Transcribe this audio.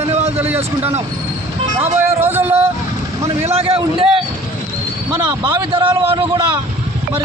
ధన్యవాదాలు తెలియజేసుకుంటున్నాం. రాబోయే రోజుల్లో మనం ఇలాగే ఉంటే మన భావితరాల వారు కూడా మరి.